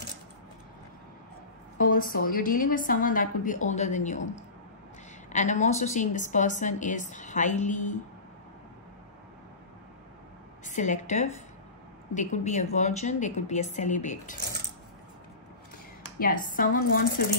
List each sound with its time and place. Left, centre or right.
1.8 s a woman's voice: left
10.6 s a woman's voice: centre
16.2 s a woman's voice: left